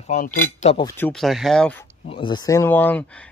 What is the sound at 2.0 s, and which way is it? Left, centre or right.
Speech, left.